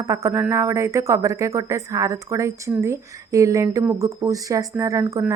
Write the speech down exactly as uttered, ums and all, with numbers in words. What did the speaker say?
పక్కనున్న ఆవిడైతే కొబ్బరికాయ కొట్టేసి హారతి కూడా ఇచ్చింది. వీళ్ళేంటి ముగ్గుకు పూజ చేస్తున్నారు అనుకున్నా.